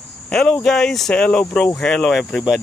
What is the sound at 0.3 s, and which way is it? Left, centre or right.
Speech, centre.